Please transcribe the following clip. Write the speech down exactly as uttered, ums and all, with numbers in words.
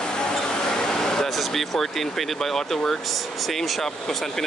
The S S B fourteen painted by Autoworks, same shop kung saan.